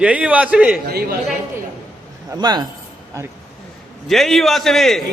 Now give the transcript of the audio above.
జై వాసవి అమ్మా, జై వాసవి.